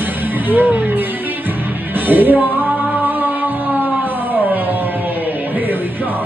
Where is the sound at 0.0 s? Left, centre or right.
Right.